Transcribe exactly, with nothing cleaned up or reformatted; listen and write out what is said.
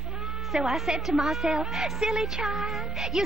So I said to myself, silly child, you